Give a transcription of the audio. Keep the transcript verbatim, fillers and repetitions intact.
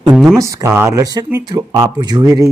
નમસ્કાર દર્શક મિત્રો, આપ જોઈ રહ્યા.